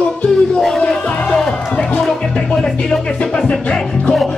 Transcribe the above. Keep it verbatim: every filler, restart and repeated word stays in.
Contigo. Oye, Tato, te juro que tengo el estilo que siempre se mejor.